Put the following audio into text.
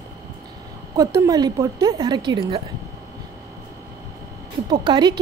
கொத்தமல்லி போட்டு இறக்கிடுங்க. இப்போது கறிக்கு.